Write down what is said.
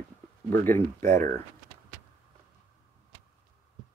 We're getting better.